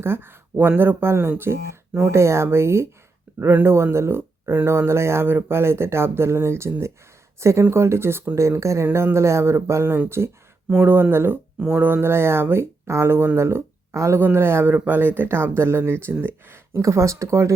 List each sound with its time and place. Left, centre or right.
0.0 s speech: right
3.3 s a sound: right
3.6 s speech: right
8.4 s speech: right
14.2 s speech: right
16.8 s speech: right